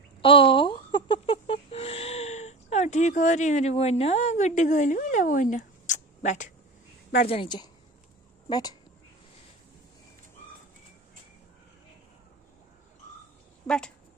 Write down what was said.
ओ ठीक हो रही मेरी बोना, गुड गर्ल मेरा बोना। बैठ, बैठ जा नीचे, बैठ, बैठ।